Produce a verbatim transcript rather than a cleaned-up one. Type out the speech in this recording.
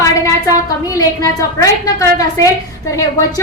पाडण्याचा, कमी लेखण्याचा प्रयत्न करत असेल, तर हे वचन.